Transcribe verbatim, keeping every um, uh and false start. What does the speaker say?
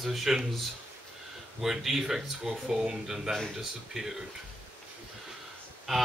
Positions where defects were formed and then disappeared.